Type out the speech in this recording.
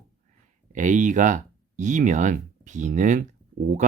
A가 2면 B는 5가